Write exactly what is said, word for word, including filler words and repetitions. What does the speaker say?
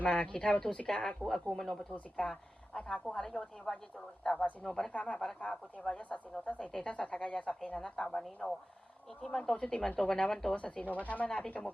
มาคิทาวทุสิกาอาคูอาคูมโนปทุสิกาอาถาคูหารโยเทวายโจโลหิตาวาสิโนปะระคามหาปะระคาอาคูเทวายสัสสิโนทัสเสเตทัสสะทากายาสัพเพนานาตาวานิโน อิทิมันโตชุติมันโตวนาวันโตสัสสิโนวัฒมานาภิกมุ